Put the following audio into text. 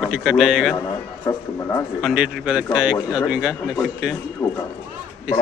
Ticket लगेगा, 100 रुपया लगता है एक आदमी का, देख सकते हैं।